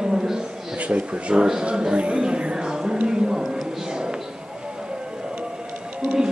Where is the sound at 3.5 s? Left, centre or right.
Centre.